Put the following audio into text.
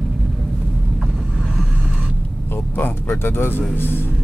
Opa, apertar duas vezes.